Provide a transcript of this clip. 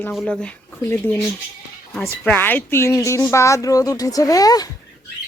জানলাগুলোকে খুলে দিয়ে নি। আজ প্রায় 3 দিন বাদ রোদ উঠেছে রে।